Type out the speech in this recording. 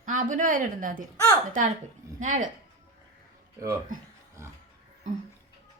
ആബുന്റെ വായിലിടണ്ട ആദ്യം. താഴെ പോയി ഞാൻ ഇടാം. ഓ.